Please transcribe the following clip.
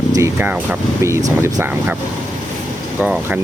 G9 ครับ ปี 2013 ครับ ก็คัน